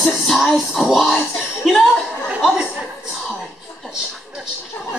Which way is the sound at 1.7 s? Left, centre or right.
Centre.